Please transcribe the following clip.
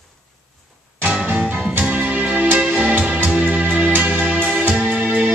(no speech)